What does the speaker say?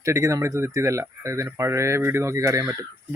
ഒറ്റയടിക്ക് നമ്മളിത് എത്തിയതല്ല. ഇതിന് പഴയ വീഡിയോ നോക്കി അറിയാൻ പറ്റും.